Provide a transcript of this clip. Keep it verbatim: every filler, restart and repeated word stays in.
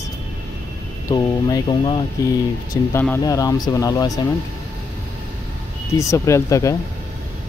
तो मैं ये कहूँगा कि चिंता ना लें, आराम से बना लो असाइनमेंट। तीस अप्रैल तक है।